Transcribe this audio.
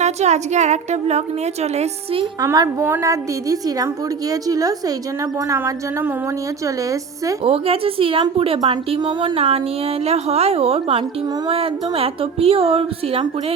আছো? আজকে আর একটা ব্লগ নিয়ে চলে এসেছি। আমার বোন আর দিদি শ্রীরামপুর গিয়েছিল, সেই জন্য বোন আমার জন্য মোমো নিয়ে চলে এসেছে। ও গেছে শ্রীরামপুরে, বান্টি মোমো না নিয়ে এলে হয়? ওর বান্টি মোমো একদম এত প্রিয়, ওর শ্রীরামপুরে।